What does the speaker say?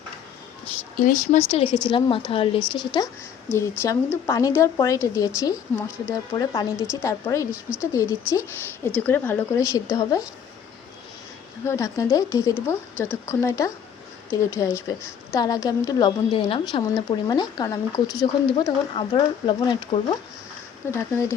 ইলিশ মাছটা রেখেছিলাম মাথা আর লেজটা, সেটা দিয়ে দিচ্ছি। আমি কিন্তু পানি দেওয়ার পরে এটা দিয়েছি, মশলা দেওয়ার পরে পানি দিচ্ছি, তারপরে ইলিশ মাছটা দিয়ে দিচ্ছি। এতে করে ভালো করে সেদ্ধ হবে। ঢাকনা দিয়ে ঢেকে দেবো যতক্ষণ না এটা তেল উঠে আসবে। তার আগে আমি একটু লবণ দিয়ে নিলাম সামান্য পরিমাণে, কারণ আমি কচু যখন দেবো তখন আবারও লবণ অ্যাড করবো। তো ঢাকনা দিয়ে।